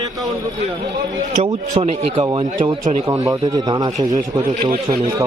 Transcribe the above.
1451, 1451 ભાવ થયો છે. ધાણા છે, જોઈ શકો છો, 1451.